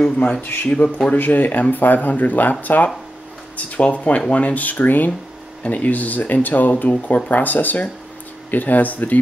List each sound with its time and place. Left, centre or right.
0.4 s speech: left
0.8 s speech: left
1.1 s speech: left